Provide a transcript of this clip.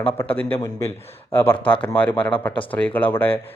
മരണപ്പെട്ടതിന്റെ മുൻപിൽ ഭർത്താക്കന്മാർ മരണപ്പെട്ട സ്ത്രീകൾ അവിടെ